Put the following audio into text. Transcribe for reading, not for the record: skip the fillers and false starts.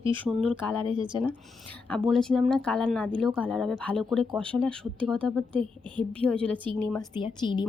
কি সুন্দর কালার এসেছে না? আর বলেছিলাম না কালার না দিলেও কালার হবে, ভালো করে কষালে। আর সত্যি কথা বলতে হেভি হয়েছিল চিংড়ি মাছ দিয়ে। আর চিংড়ি।